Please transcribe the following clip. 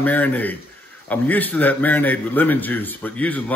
Marinade. I'm used to that marinade with lemon juice, but using